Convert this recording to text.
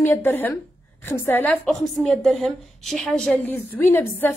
درهم، 5500 درهم، شي حاجة اللي زوينة بزاف.